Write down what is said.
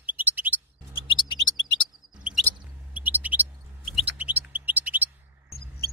(no speech)